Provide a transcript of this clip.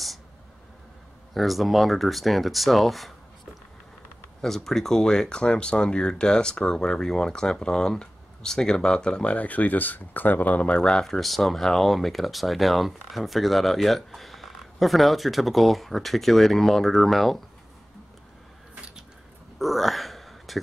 There's the monitor stand itself. Has a pretty cool way it clamps onto your desk or whatever you want to clamp it on. I was thinking about that I might actually just clamp it onto my rafters somehow and make it upside down. I haven't figured that out yet. But for now, it's your typical articulating monitor mount. Take